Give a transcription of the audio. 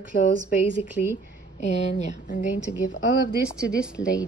Clothes basically. And yeah, I'm going to give all of this to this lady.